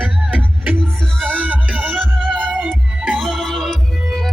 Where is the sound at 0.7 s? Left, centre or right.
Centre.